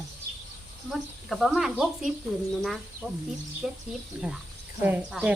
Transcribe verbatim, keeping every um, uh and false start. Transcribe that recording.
มันก็ประมาณหกสิบขึ้นนะนะหกสิบเจ็ดสิบนี่ล่ะ แต่แต่